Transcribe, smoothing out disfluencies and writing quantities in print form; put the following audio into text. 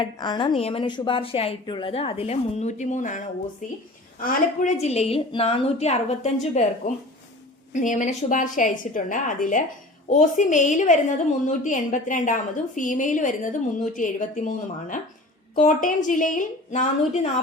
ആണ് നിയമന ശുപാർശയായിട്ടുള്ളത്. അതിൽ 303 ആണ് OC. Alappuzha ജില്ലയിൽ 465 പേർക്കും നിയമന ശുപാർശ അയച്ചിട്ടുണ്ട്. അതിൽ OC mail വരുന്നത് 382-ാമതും ഫീമെയിൽ വരുന്നത് 373-ഉമാണ്. കോട്ടയം ജില്ലയിൽ 440.